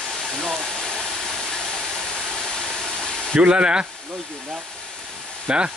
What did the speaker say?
หยุดแล้วนะ หยุดแล้ว นะ